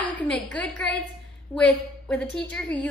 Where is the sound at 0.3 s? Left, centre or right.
Centre.